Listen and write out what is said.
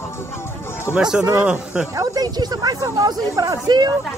Como é seu nome? É o dentista mais famoso do Brasil.